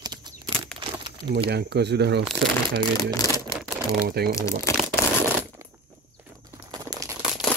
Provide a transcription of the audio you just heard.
Ambo jangko sudoh rosok ni sare dio ni. Oh, tengok sahabat.